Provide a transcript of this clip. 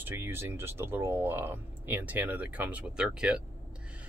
To using just the little antenna that comes with their kit.